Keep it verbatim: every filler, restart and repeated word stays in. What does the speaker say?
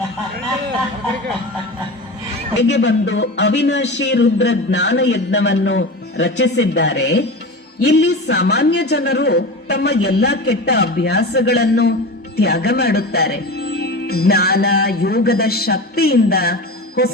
ಹೇಗೆ ಬಂದು ಅವಿನಾಶಿ ರುದ್ರ ಜ್ಞಾನ ಯಜ್ಞವನ್ನು ರಚಿಸಿದ್ದಾರೆ. ಇಲ್ಲಿ ಸಾಮಾನ್ಯ ಜನರು ತಮ್ಮ ಎಲ್ಲಾ ಕೆಟ್ಟ ಅಭ್ಯಾಸಗಳನ್ನು ತ್ಯಾಗ ಮಾಡುತ್ತಾರೆ. ಜ್ಞಾನ ಯೋಗದ ಶಕ್ತಿಯಿಂದ ಹೊಸ.